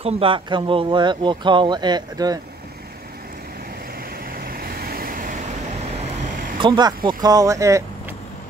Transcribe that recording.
Come back and we'll call it. Come back, we'll call it.